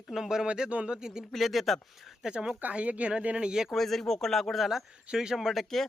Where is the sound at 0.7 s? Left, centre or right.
Right.